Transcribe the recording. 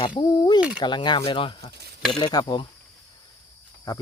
ครับ อุ้ย กำลังงามเลยเนาะ เก็บเลยครับผม ครับ